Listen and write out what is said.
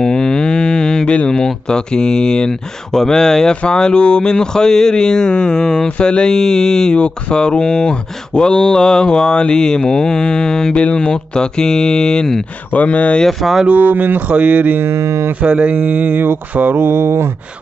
بالمتقين. وما يفعلوا من خير فلن يكفروه والله عليم بالمتقين. وما يفعلوا من خير فلن يكفروه.